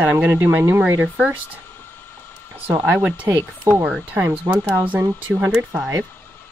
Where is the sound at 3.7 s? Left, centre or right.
Right; by 5.9 s centre.